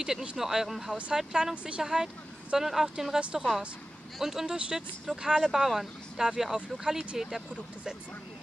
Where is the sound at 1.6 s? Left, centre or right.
Right.